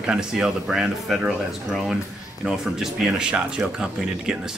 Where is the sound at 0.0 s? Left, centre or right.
Centre.